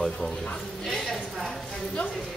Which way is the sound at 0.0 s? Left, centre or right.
Centre.